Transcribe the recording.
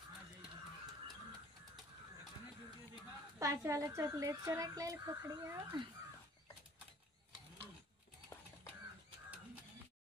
5 वाला चॉकलेट चोरा के लाइल खोखड़िया।